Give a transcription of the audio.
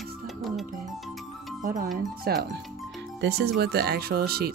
Messed up a little bit. Hold on. So this is what the actual sheet